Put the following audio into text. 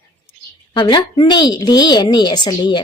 ဟုတ်ပြီနော်2 4ရယ်2ရယ်14ရယ်။